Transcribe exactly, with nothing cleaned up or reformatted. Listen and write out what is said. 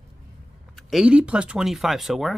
eighty plus twenty-five. So we're